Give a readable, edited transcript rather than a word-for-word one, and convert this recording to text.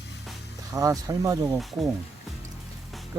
다 삶아져 갖고.